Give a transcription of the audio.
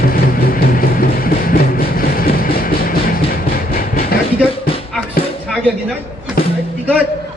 야, 네가 악수할 자격이나 있어? 네가.